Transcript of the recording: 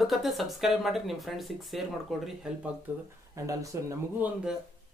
ಅದಕ್ಕೆ ಸಬ್ಸ್ಕ್ರೈಬ್ ಮಾಡಿರಿ, ನಿಮ್ಮ ಫ್ರೆಂಡ್ಸಿಗೆ ಶೇರ್ ಮಾಡ್ಕೊಡ್ರಿ, ಹೆಲ್ಪ್ ಆಗ್ತದೆ. ಆ್ಯಂಡ್ ಆಲ್ಸೋ ನಮಗೂ ಒಂದು.